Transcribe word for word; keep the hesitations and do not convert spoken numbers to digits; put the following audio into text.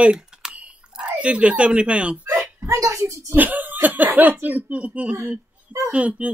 Weigh sixty to seventy pounds. I got you, Chichi. I got you.